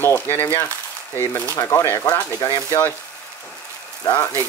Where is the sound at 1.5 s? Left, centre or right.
Left.